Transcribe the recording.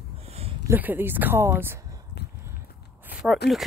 Look at these cars. Look.